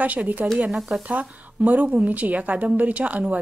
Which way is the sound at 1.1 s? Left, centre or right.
Right.